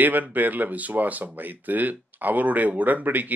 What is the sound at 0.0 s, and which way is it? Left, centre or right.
Speech, right.